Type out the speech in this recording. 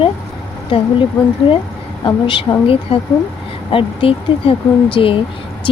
তাহলে বন্ধুরা আমার সঙ্গে থাকুন আর দেখতে থাকুন যে।